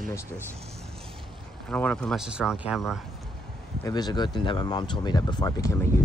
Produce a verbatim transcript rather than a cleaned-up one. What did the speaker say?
I missed this. I don't want to put my sister on camera. Maybe it's a good thing that my mom told me that before I became a YouTuber.